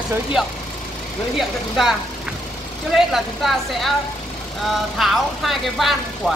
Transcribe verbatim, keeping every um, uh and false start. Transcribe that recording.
Giới thiệu giới thiệu cho chúng ta. Trước hết là chúng ta sẽ uh, tháo hai cái van của.